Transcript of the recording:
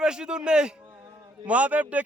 বেশি দূর নেই মহাদেব।